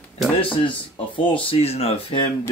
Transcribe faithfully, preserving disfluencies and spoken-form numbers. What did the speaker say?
And this is a full season of him.